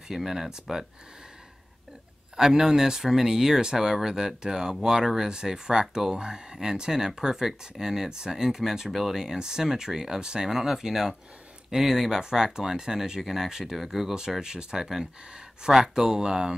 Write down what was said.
Few minutes, but I've known this for many years, however, that water is a fractal antenna, perfect in its incommensurability and symmetry of same. I don't know if you know anything about fractal antennas. You can actually do a Google search, just type in fractal